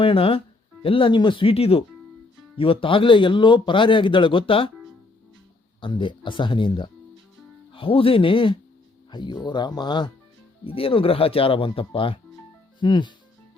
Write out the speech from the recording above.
ರಾಮಾಯಣ ಎಲ್ಲ ನಿಮ್ಮ ಸ್ವೀಟಿದು. ಇವತ್ತಾಗಲೇ ಎಲ್ಲೋ ಪರಾರಿಯಾಗಿದ್ದಾಳೆ ಗೊತ್ತಾ ಅಂದೆ ಅಸಹನೆಯಿಂದ. ಹೌದೇನೆ? ಅಯ್ಯೋ ರಾಮ, ಇದೇನು ಗ್ರಹಚಾರ ಬಂತಪ್ಪ.